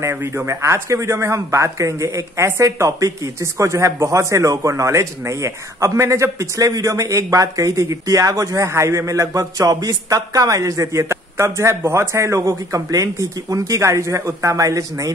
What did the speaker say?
नए वीडियो में। आज के वीडियो में हम बात करेंगे एक ऐसे टॉपिक की जिसको जो है बहुत से लोगों को नॉलेज नहीं है। अब मैंने जब पिछले वीडियो में एक बात कही थी कि टियागो जो है हाईवे में लगभग 24 तक का माइलेज देती है, तब जो है बहुत सारे लोगों की कंप्लेंट थी कि उनकी गाड़ी जो है उतना माइलेज नहीं।